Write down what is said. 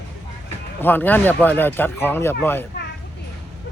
หอดงานเรียบร้อยแล้วจัดของเรียบร้อย